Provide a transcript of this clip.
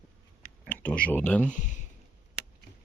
Тоже один.